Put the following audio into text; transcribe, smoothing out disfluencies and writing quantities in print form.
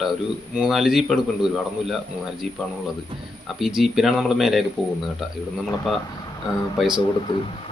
ഒരു 3-4 ജീപ്പ് എടുക്കുന്നുണ്ട്, ഒരുപാടൊന്നുമില്ല, 3-4 ജീപ്പാണുള്ളത്. അപ്പോൾ ഈ ജീപ്പിനാണ് നമ്മൾ മേലേക്ക് പോകുന്നത് കേട്ടോ. ഇവിടെ നമ്മളപ്പോൾ പൈസ കൊടുത്ത്.